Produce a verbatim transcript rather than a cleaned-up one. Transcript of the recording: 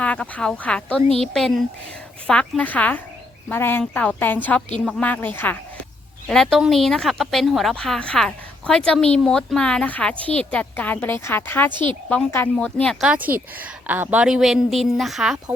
กะเพราค่ะ ต้นนี้เป็นฟักนะคะ แมลงเต่าแตงชอบกินมากๆเลยค่ะ และตรงนี้นะคะก็เป็นโหระพาค่ะ ค่อยจะมีมดมานะคะ ฉีดจัดการไปเลยค่ะ ถ้าฉีดป้องกันมดเนี่ยก็ฉีด บริเวณดินนะคะเพราะ